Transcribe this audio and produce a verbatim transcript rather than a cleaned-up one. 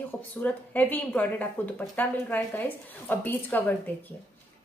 खूबसूरत heavy embroidered आपको दुपट्टा मिल रहा है गाइस। और बीच का वर्क देखिए।